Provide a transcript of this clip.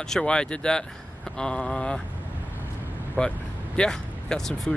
Not sure why I did that, but yeah, got some food.